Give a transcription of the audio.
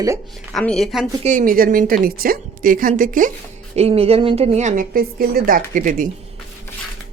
আমি এখান থেকে এই মেজারমেন্টটা নিচ্ছে, তো এখান থেকে এই মেজারমেন্টটা নিয়ে আমি একটা স্কেল দিয়ে দাগ কেটে দিই।